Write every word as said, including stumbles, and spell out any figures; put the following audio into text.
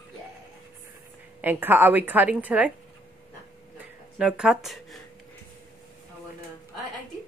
Yes. And cut, are we cutting today? No, no cut. No cut? I wanna. I, I did.